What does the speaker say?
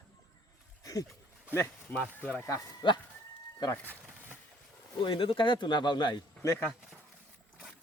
নে মাছ তোরা খা, তোরা খা। ও এনে তো কাজে তো না বাউ নাই, নে খা।